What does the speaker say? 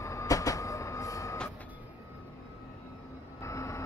(no speech)